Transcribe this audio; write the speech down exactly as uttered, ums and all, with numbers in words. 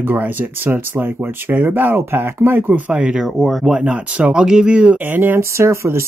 Categorize it. So it's like, what's your favorite battle pack, Microfighter, or whatnot. So I'll give you an answer for the